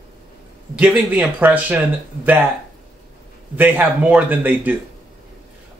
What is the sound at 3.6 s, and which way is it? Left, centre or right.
Speech, centre.